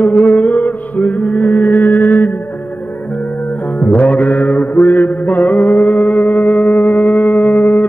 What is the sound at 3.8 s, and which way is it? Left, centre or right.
Mantra, left.